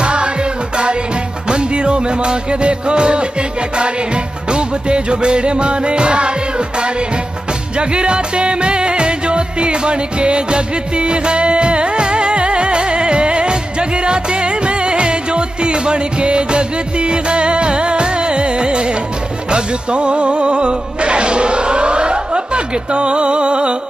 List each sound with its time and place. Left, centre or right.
0.0 s music: right
7.7 s music: right